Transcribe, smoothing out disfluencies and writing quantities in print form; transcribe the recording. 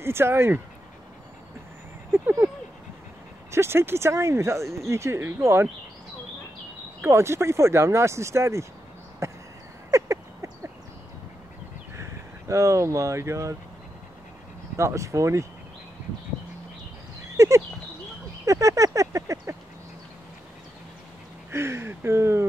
Your time. Just take your time. You can, go on. Go on, just put your foot down nice and steady. Oh my God. That was funny. Oh.